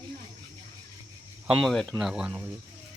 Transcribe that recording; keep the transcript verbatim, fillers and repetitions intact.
હમ બેઠું નાખવાનું.